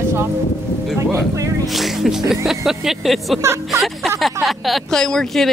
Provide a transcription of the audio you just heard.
Do what? Clay, we're kidding.